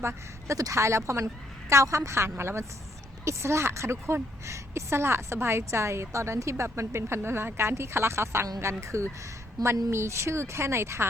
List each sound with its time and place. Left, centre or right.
0.0 s a woman's voice: right
9.6 s a woman's voice: right
9.9 s a woman's voice: right